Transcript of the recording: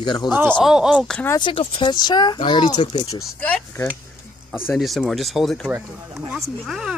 You gotta hold it this way. Oh, can I take a picture? I already took pictures. Good. Okay. I'll send you some more. Just hold it correctly. That's mine.